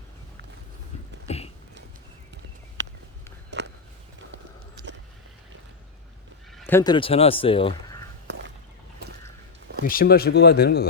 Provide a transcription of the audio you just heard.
텐트를 쳐놨어요. 신발 신고 가도 되는 건가?